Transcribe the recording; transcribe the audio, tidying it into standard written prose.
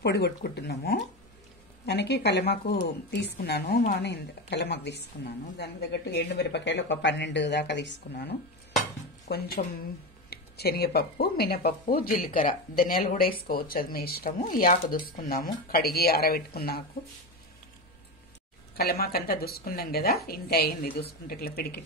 పొడి కొట్టుకుంటున్నాము. దానికి కలమాకు తీసుకున్నాను, బాగానే కలమాకు తీసుకున్నాను. దానికి తగ్గట్టు ఎండు మిరపకాయలు ఒక 12 దాకా తీసుకున్నాను. కొంచెం శనగపప్పు, మినపప్పు, జీలకర్ర, ధనియాలు కూడా వేసుకోవచ్చు, అది మీ ఇష్టము. ఈ ఆకు దుసుకుందాము, కడిగి ఆరబెట్టుకున్న ఆకు. కలమాకంతా దుసుకున్నాం కదా, ఇంత అయింది. దుసుకుంటే ఇట్లా పిడికి.